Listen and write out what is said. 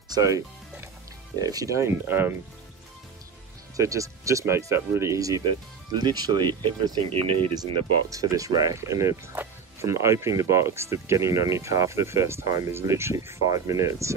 So yeah, if you don't, so it just makes that really easy. That literally everything you need is in the box for this rack, and from opening the box to getting it on your car for the first time is literally 5 minutes.